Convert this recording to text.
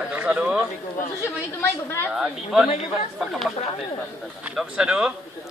Dozadu. Protože oni to mají obráceně. Tak, výborně, výborně. Bacha, bacha, bacha. Dopředu.